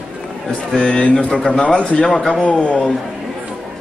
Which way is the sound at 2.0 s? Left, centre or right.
Centre.